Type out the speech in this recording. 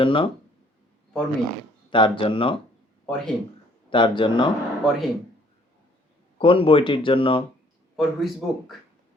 জন্য। For me. তার জন্য। For him. তার জন্য। For him. কোন বইটির জন্য? For which book?